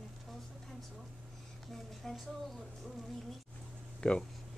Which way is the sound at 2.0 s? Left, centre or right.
Centre.